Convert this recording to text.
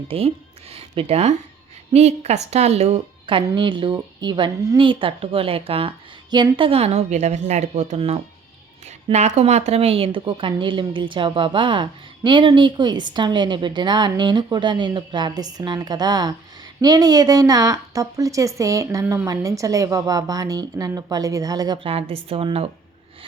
అంటే బిడ్డ, నీ కష్టాలు కన్నీళ్ళు ఇవన్నీ తట్టుకోలేక ఎంతగానో విలవిల్లాడిపోతున్నావు. నాకు మాత్రమే ఎందుకు కన్నీళ్ళు మిగిల్చావు బాబా? నేను నీకు ఇష్టం లేని బిడ్డనా? నేను కూడా నిన్ను ప్రార్థిస్తున్నాను కదా. నేను ఏదైనా తప్పులు చేస్తే నన్ను మన్నించలేవా బాబా అని నన్ను పలు విధాలుగా ప్రార్థిస్తూ ఉన్నావు.